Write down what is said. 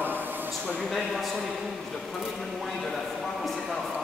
Il soit lui-même par son épouse le premier témoin de la foi pour cet enfant.